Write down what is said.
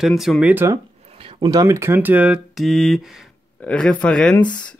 Potentiometer und damit könnt ihr die Referenz